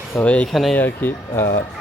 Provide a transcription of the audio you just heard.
তো এইখানেই আর কি।